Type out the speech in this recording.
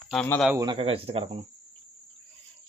അമ്മ ദാ ഊണൊക്കെ കഴിച്ചിട്ട് കിടക്കുന്നു.